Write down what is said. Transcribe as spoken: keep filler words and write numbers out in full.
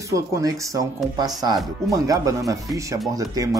Sua conexão com o passado. O mangá Banana Fish aborda temas